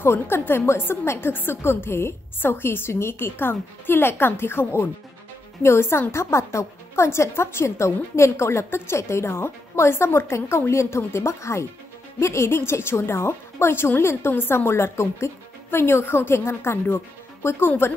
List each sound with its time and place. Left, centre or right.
0.0 s a woman's voice: left